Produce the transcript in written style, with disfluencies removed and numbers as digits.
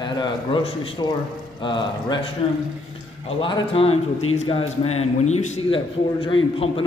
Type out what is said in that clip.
At a grocery store restroom. A lot of times with these guys, man, when you see that floor drain pumping